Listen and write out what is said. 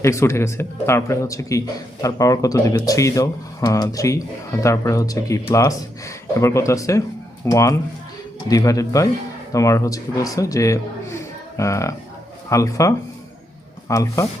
X উঠে গেছে। তারপরে হচ্ছে কি, তার পাওয়ার কত দিবে? থ্রি দাও, থ্রি। তারপরে হচ্ছে কি প্লাস, এবার কত আছে? One divided by তোমার হচ্ছে কি বলছে যে আলফা আলফা।